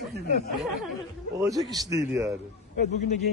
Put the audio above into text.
Gibiyiz ya. Olacak iş değil yani. Evet, bugün de.